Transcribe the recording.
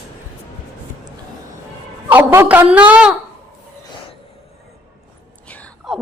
అబ్బో కన్నా.